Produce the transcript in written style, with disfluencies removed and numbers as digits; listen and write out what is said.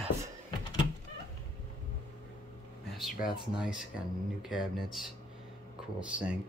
Master bath's nice, got new cabinets, cool sink.